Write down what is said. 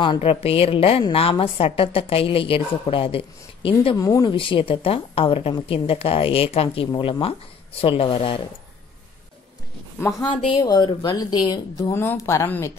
பேரில் நாம் சட்டத்தை கையில் எடுக்கக்கூடாது. இந்த மூணு விஷயத்தை தான் அவர் நமக்கு இந்த ஏகாங்கி மூலமாக சொல்ல வராரு. महादेव और बलदेव दोनों परम मित्र.